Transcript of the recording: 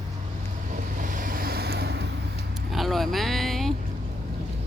อร่อยไหม